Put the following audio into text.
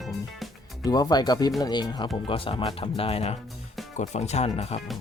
ผมหรือว่าไฟกระพริบนั่นเองครับผมก็สามารถทำได้นะ กดฟังก์ชันนะครับ